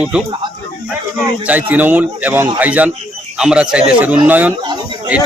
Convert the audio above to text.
উঠুক চাই তৃণমূল এবং ভাইজান, আমরা চাই দেশের উন্নয়ন।